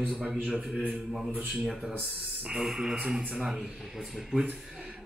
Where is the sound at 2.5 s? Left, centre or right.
Centre.